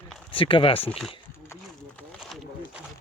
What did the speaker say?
Цікавесенький.